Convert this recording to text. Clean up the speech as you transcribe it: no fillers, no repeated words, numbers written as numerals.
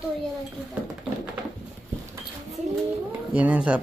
Yan sa.